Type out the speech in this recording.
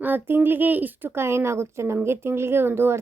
ತಿಂಗಳಿಗೆ ಇಷ್ಟು ಕಾಯಿನ್ ಆಗುತ್ತೆ ನಮಗೆ. ತಿಂಗಳಿಗೆ 1.5.